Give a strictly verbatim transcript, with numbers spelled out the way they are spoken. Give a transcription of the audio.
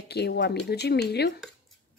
Aqui o amido de milho.